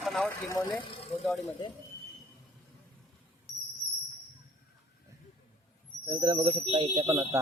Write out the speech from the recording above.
आपण आहोत गिमोने गोदावरीमध्ये. तर मित्रांनो, बघू शकता इथे पण आता.